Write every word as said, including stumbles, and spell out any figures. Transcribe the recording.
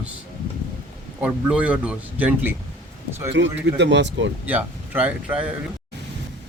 Or blow your nose gently. So everybody try- Through with the mask on. Yeah, try try.